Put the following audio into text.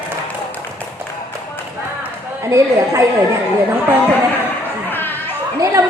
อันนี้เหลือใครเอ่ยเนี่ยเหลือน้องเปิ้ลใช่ไหมคะ อันนี้เรา